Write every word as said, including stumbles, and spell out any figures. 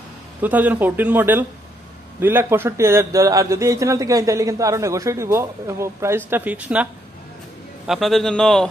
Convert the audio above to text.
Two thousand fourteen model, দুই লাখ পঁয়ষট্টি হাজার। আর যদি এই চ্যানেল থেকে আইন, তাহলে কিন্তু আরো নেগোসিয়েট দিব, প্রাইসটা ফিক্স না। আপনাদের জন্য।